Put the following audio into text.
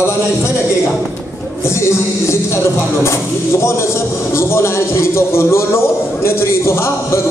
ኣባና ይፈለ ጌጋ እዚ ክተርፍ ኣሎ። ዝኾነ ሰብ ዝኾነ ዓይነት ርእይቶ ክህልዎ ኣለዎ። ነቲ ርእይቶ ከዓ።